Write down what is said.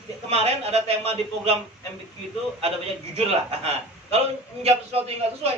Kemarin ada tema di program MBQ itu ada banyak jujur lah. Kalau menjawab sesuatu yang nggak sesuai,